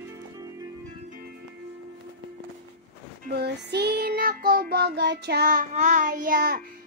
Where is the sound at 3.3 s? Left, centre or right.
Right.